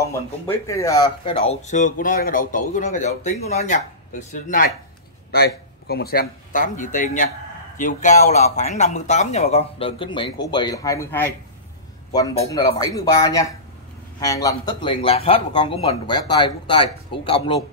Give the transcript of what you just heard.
Mình cũng biết cái độ xưa của nó, cái độ tuổi của nó, cái độ tiếng của nó nha. Từ xưa đến nay. Đây, con mình xem 8 vị tiên nha. Chiều cao là khoảng 58 nha bà con, đường kính miệng phủ bì là 22, hoành bụng này là 73 nha. Hàng lành tích liền lạc hết bà con của mình, vẽ tay vuốt tay thủ công luôn.